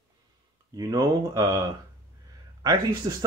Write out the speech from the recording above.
You know, I used to